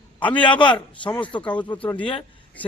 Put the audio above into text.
আমি আবার সমস্ত কাগজপত্র নিয়ে।